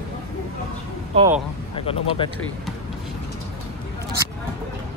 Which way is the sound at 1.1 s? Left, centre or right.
Centre.